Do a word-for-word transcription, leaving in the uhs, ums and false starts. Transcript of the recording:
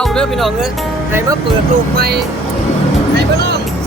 เอาเด้อพี่น้องเอ้ยให้มาเปิดโลกใหม่ ให้มาลอง